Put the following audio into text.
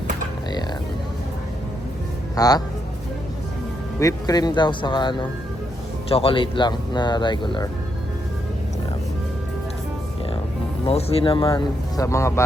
Ayan. Ha? Whipped cream daw saka ano, chocolate lang na regular. Ayan. Yeah. Mostly naman sa mga